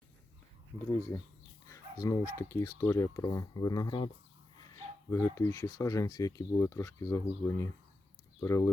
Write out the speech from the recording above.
Друзі, знову ж таки історія про виноград. Вегетуючі саджанці, які були трошки загублені, перелив.